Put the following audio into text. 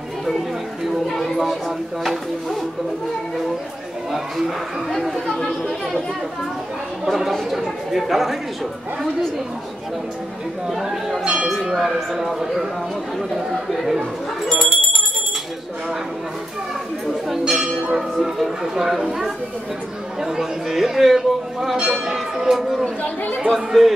বন্দে দেব Umapati সুরগুরু বন্দে।